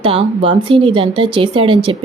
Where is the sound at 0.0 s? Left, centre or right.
Right.